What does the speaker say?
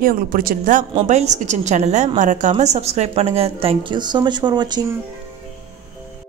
உங்களுக்கு பிடிச்சிருந்தா mobiles kitchen சேனலை மறக்காமல் சப்ஸ்கிரைப் பண்ணுங்கள். Thank you so much for வாட்சிங்.